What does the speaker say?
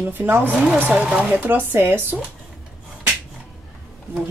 No finalzinho, é só eu dar um retrocesso. Vou